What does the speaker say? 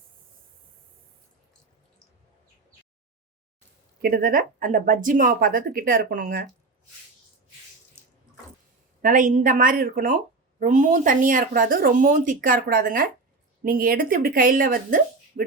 கிட்டத்தட்ட அந்த பஜ்ஜி மாவு பதத்துக்கிட்ட இருக்கணுங்க. நல்லா இந்த மாதிரி இருக்கணும். ரொம்பவும் தண்ணியாக இருக்கக்கூடாது, ரொம்பவும் திக்காக இருக்கக்கூடாதுங்க. நீங்கள் எடுத்து இப்படி கையில் வந்து.